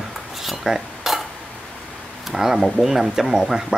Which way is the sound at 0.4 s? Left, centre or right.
Centre.